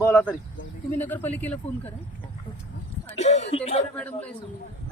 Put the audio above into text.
बोला तरी. तुम्ही नगरपालिकेला फोन करा आणि तेलोरे मॅडमलाही सांगा.